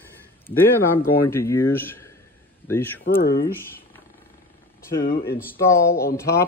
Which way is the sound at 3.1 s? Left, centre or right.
Left.